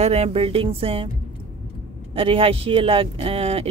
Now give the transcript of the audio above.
हैं, बिल्डिंग्स हैं, रिहायशी।